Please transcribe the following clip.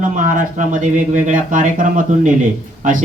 महाराष्ट्रामध्ये वेगवेगळ्या कार्यक्रमातून नेले. असे.